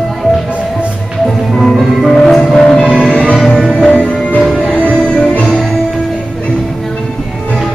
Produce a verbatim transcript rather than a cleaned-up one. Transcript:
Like there. Back, back. Okay, good. Now in here.